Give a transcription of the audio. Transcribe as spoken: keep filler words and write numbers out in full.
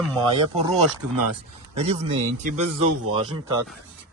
Немає. Порожки в нас рівненькі, без зауважень. Так.